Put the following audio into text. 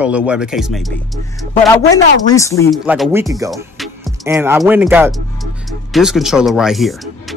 Whatever the case may be. But I went out recently, like a week ago, and I went and got this controller right here.